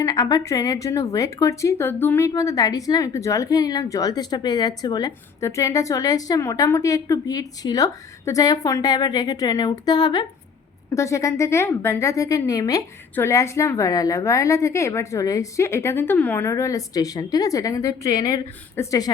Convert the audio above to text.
আবার ট্রেনের জন্য ওয়েট করছি। তো 2 মিনিট মতো দাঁড়িয়েছিলাম, একটু জল খেয়ে নিলাম, জল তেষ্টা পেয়ে যাচ্ছে বলে। তো ট্রেনটা চলে এসছে, মোটামুটি একটু ভিড় ছিল। তো যাই হোক, ফোনটা এবার রেখে ট্রেনে উঠতে হবে। তো সেখান থেকে বান্দ্রা থেকে নেমে চলে আসলাম ভারালা। ভারালা থেকে এবার চলে এসেছি, এটা কিন্তু মনোরেল স্টেশন, ঠিক আছে, এটা কিন্তু ট্রেনের স্টেশন।